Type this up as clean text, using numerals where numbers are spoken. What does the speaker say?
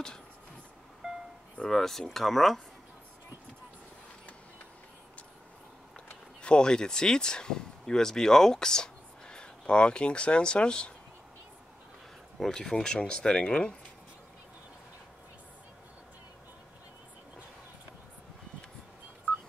Reversing camera, 4 heated seats, USB aux, parking sensors, multifunction steering wheel.